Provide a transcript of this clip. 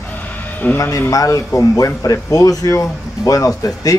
Un animal con buen prepucio, buenos testículos.